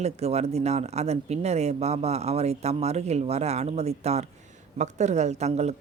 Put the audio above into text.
வருந்தினார். அதன் பின்னரே பாபா அவரை தம் அருகில் வர அனுமதித்தார். பக்தர்கள்.